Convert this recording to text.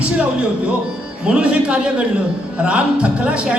लावली होती हो, म्हणून हे कार्य घडलं. राम थकला.